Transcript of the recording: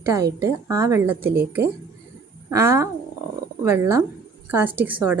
ആയിട്ട് ആ വെള്ളത്തിലേക്ക് ആ വെള്ളം കാസ്റ്റിക് സോഡ.